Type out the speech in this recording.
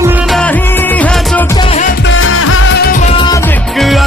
नहीं है जो कहते हैं मालिक।